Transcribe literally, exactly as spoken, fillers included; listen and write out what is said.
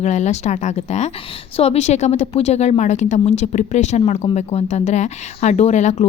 Start ಆಗುತ್ತೆ. So ಅಭಿಷೇಕ ಮತ್ತು ಪೂಜೆಗಳು ಮಾಡೋಕ್ಕಿಂತ ಮುಂಚೆ ಪ್ರಿಪ್ರೇಷನ್ ಮಾಡ್ಕೊಬೇಕು ಅಂತಂದರೆ ಆ ಡೋರೆಲ್ಲ ಕ್ಲೋಸ್.